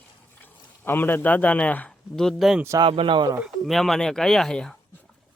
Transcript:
હમણાં દાદાને દૂધ દઈને ચા બનાવવાનો. મહેમાન એક આવ્યા છે.